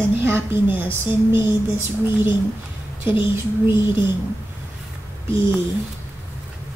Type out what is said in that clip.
And happiness, and may this reading, today's reading, be.